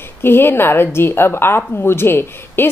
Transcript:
कि हे नारद जी, अब आप मुझे इस